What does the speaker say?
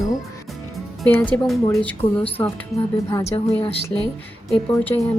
পেঁয়াজ এবং মরিচগুলো সফটভাবে ভাজা হয়ে আসলে এ পর্যায়ে আমি